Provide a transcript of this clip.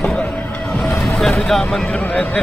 जहाँ मंदिर में गए थे।